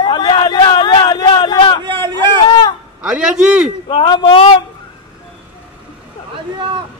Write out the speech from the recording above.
Alia Alia Alia Alia Alia Alia Alia ji. Raha mom. Alia.